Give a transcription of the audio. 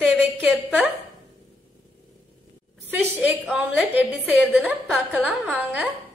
தேவைக்கேற்ப. Fish egg omelette எப்படி செய்யறதுன்னு பார்க்கலாம் வாங்க.